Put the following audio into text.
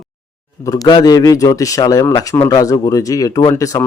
దుర్గాదేవి జ్యోతిష్యాలయం లక్ష్మణ్ రాజు గురూజీ. ఎటువంటి